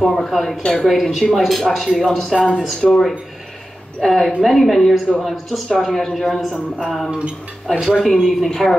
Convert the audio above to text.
Former colleague Claire Grady, and she might actually understand this story. Many, many years ago, when I was just starting out in journalism, I was working in the Evening Herald.